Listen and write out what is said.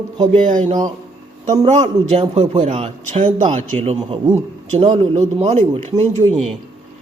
ဖော်ပြရရင်တော့သမ္မတလူကြမ်းအဖွဲ့ဖွဲ့တာချမ်းသာခြင်းလို့မဟုတ်ဘူး။ကျွန်တော်တို့အလုပ်သမားတွေကိုထမင်းကျွေးရင်။